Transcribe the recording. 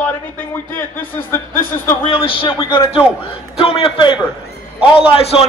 About anything we did. This is the realest shit we're gonna do. Do me a favor. All eyes on.